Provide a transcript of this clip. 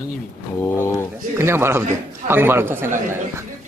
오, 그냥 말하면 돼. 방금 말한 거. 생각나요.